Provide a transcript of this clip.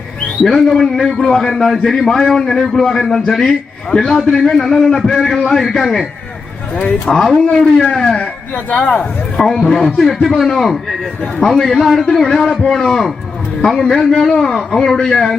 இளங்கவன் நினைவு குழுவாக இருந்தாலும் சரி, மாயவன் நினைவு குழுவாக இருந்தாலும் சரி, எல்லாத்துலயுமே நல்ல நல்ல பிளேயர்கள்லாம் இருக்காங்க. அவங்களுடைய அவங்க முயற்சி வெற்றி பெறணும், அவங்க எல்லா இடத்துக்கும் விளையாட போகணும், அவங்க மேல் மேலும் அவங்களுடைய.